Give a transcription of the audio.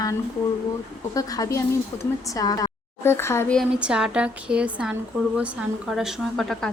স্নান করবো, ওকে খাবি আমি প্রথমে চা, ওকে খাবি আমি চাটা খেয়ে স্নান করবো। স্নান করার সময় কটা।